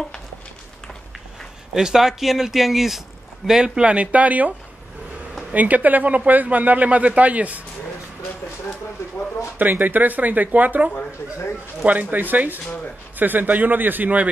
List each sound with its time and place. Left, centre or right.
1.7 s speech: centre
3.6 s speech: right
9.6 s speech: right